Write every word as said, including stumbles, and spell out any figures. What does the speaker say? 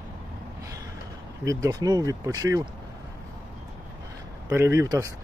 Віддохнув, відпочив, перевів та.